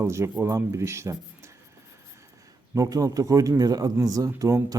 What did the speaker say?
Alacak olan bir işlem. Nokta nokta koyduğum yere adınızı, doğum